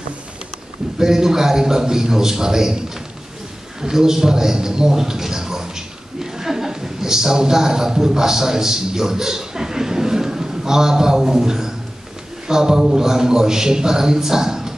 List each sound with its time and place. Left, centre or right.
0.9 s a man's voice: centre
3.8 s a man's voice: centre